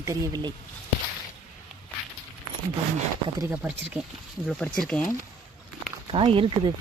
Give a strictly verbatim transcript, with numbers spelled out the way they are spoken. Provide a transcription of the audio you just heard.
தெரியவில்லை. பாருங்க, கத்திரிக்காய் பறிச்சிருக்கேன், இவ்வளோ பறிச்சிருக்கேன். காய் இருக்குது.